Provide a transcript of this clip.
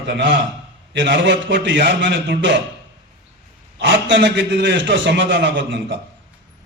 ಮಾಡ್ತಾನ? ಏನ್ 60 ಕೋಟಿ ಯಾರ ಮನೆ ದುಡ್ಡು? ಆತ್ಮನ ಗೆದ್ದಿದ್ರೆ ಎಷ್ಟೋ ಸಮಾಧಾನ ಆಗೋದು ನನ್ಕ.